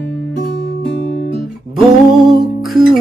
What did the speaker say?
僕。